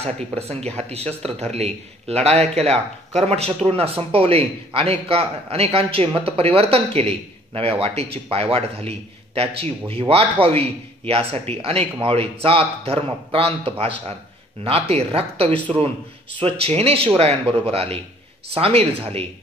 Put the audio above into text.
साठी प्रसंगी हाती शस्त्र धरले, लढाया केल्या, कर्मठ शत्रूंना संपवले, अनेकांचे मतपरिवर्तन केले. नव्या वाटेची पायवाट झाली, त्याची वहिवाट व्हावी यासाठी अनेक मावळे जात, धर्म, प्रांत, भाषा, नाते, रक्त विसरून स्वच्छेने शिवरायांबरोबर आले, सामील झाले.